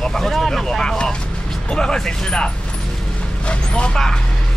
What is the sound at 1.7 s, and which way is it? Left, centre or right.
Speech, centre.